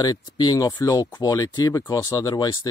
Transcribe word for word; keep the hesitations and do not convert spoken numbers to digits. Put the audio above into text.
It being of low quality, because otherwise they